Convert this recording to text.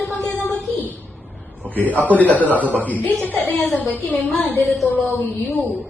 Panggil Azam Baki. Okey, apa dia kata nak Azam Baki? Dia cakap dengan Azam Baki memang dia ada tolong you.